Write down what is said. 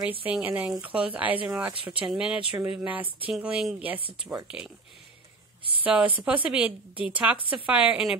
Everything, and then close eyes and relax for 10 minutes. Remove mask tingling. Yes, it's working. So it's supposed to be a detoxifier and a